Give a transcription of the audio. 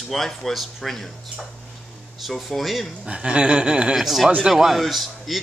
Wife was pregnant. So for him, it's simply Was the wife. because he